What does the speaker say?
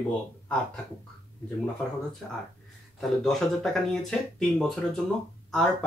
আর থাকুক, যে মুনাফার হার হচ্ছে আর। তাহলে 10,000 টাকা নিয়েছে 3 বছরের জন্য আর।